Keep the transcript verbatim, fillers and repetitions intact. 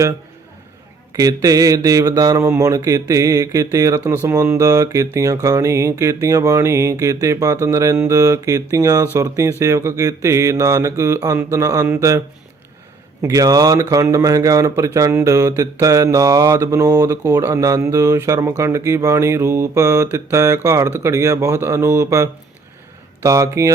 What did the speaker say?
کیتے دیو دانو من کیتے، کیتے رتن سمند۔ کیتیاں کھانی کیتیاں بانی، کیتے پت نرند۔ کیتیاں سرتی سیوک کیتے، نانک انت نہ انت۔ گیان کھنڈ مہہ گیان پرچنڈ، تتھے ناد بنود کوڈ آنند۔ شرم کھنڈ کی بانی روپ، تتھے گھاڑت گھڑیے بہت انوپ۔ تاکیاں۔